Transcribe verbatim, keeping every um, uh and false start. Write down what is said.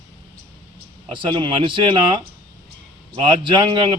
అసలు మనిషేనా? రాజ్యాంగ.